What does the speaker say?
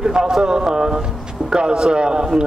Also, because